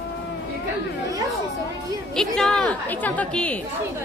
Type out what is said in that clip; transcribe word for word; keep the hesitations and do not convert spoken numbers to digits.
いっちゃん、いっちゃんトキ。